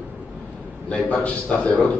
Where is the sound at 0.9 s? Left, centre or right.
Left.